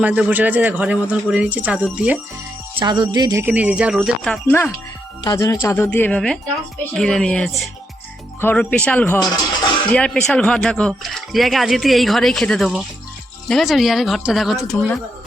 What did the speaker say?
মধ্যে বসে গেছে, ঘরের মতন করে নিচ্ছে চাদর দিয়ে, চাদর দিয়ে ঢেকে নিয়েছে। যা রোদের তাপ না, তার জন্য চাদর দিয়ে এভাবে ঘিরে নিয়েছে। ঘরও স্পেশাল ঘর, রিয়ার স্পেশাল ঘর। দেখো রিয়াকে আজকে থেকে এই ঘরেই খেতে দেবো। দেখেছো রিয়ার ঘরটা দেখো তো তোমরা।